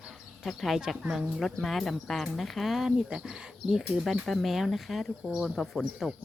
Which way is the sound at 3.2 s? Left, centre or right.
Centre.